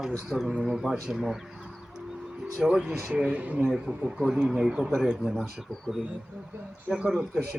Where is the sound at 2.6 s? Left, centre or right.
Centre.